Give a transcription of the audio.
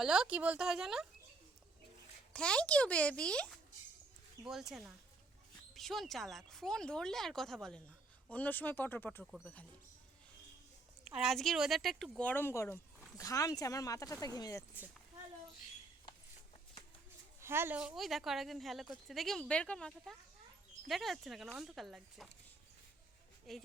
বলো কি বলতে হয় জানো? Thank you baby. বলছে না, ভীষণ চালাক, ফোন ধরলে আর কথা বলে না, অন্য সময় পটর পটর করবে খালি। আর আজকের ওয়েদারটা একটু গরম গরম, ঘামছে, আমার মাথা টাথা ঘেমে যাচ্ছে। হ্যালো, ওই দেখো আরেকজন হ্যালো করছে, দেখি বের কর মাথাটা, দেখা যাচ্ছে না কেন, অন্ধকার লাগছে। এই।